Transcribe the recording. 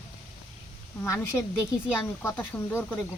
মানুষের দেখেছি আমি কত সুন্দর করে।